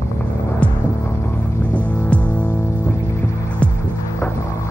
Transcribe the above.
(no speech)